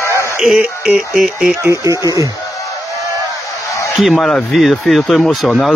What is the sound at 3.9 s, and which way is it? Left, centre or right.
Speech, centre.